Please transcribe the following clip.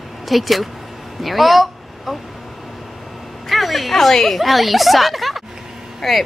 Take two. There we go. Oh. Allie. Allie. Allie, you suck. All right.